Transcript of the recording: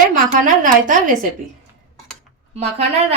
মাখানার রায়তার recipe. মাখানার।